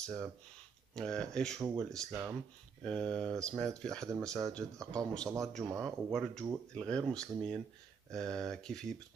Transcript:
إيش هو الإسلام. سمعت في أحد المساجد أقاموا صلاة جمعة وورجوا الغير مسلمين كيف هي.